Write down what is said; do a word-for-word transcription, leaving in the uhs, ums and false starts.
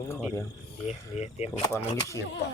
ขอเดียว ดีดีเต็ม ผมก่อนมันมีเสียบ